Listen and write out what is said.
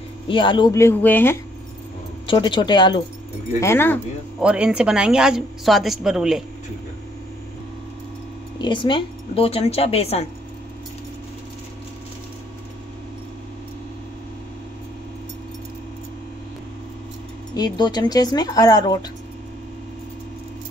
ये आलू उबले हुए हैं, छोटे छोटे आलू है ना, और इनसे बनाएंगे आज स्वादिष्ट बरूले। ठीक है। ये इसमें 2 चमचा बेसन, ये 2 चमचे इसमें अरारोट।